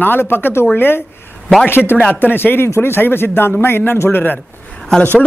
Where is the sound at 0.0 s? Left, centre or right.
Left.